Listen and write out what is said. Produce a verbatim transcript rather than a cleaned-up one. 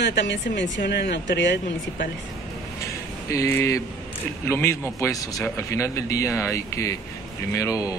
Donde también se mencionan autoridades municipales. Eh, lo mismo, pues, o sea, al final del día hay que primero